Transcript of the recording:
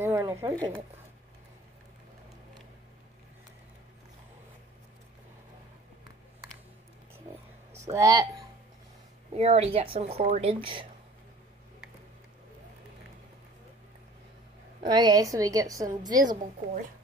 Then we're gonna charge it. Okay, so that, we already got some cordage. Okay, so we get some visible cord.